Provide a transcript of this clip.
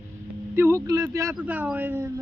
ते हुकलं ते आता दावायला.